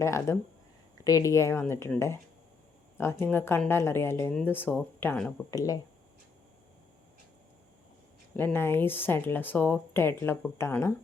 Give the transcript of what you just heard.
അതും റെഡിയായി വന്നിട്ടുണ്ട്. നിങ്ങൾ കണ്ടാലറിയാമല്ലോ എന്ത് സോഫ്റ്റാണ് പുട്ടല്ലേ. നല്ല നൈസായിട്ടുള്ള സോഫ്റ്റായിട്ടുള്ള പുട്ടാണ്.